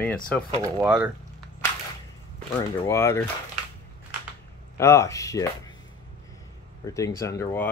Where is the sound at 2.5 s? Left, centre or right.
Centre.